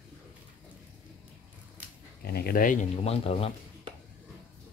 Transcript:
Cây này cái đế nhìn cũng ấn tượng lắm.